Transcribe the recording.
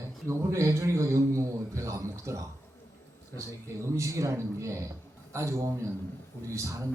요번에 해주니까 영무 배가 안 먹더라. 그래서 이렇게 음식이라는 게 따지고 보면 우리 사는.